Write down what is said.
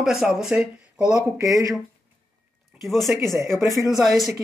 Pessoal, você coloca o queijo que você quiser. Eu prefiro usar esse aqui.